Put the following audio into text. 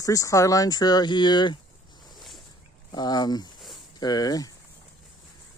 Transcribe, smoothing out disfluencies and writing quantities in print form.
Fisk Highline Trail here. Okay.